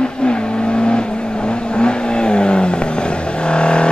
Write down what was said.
(no speech)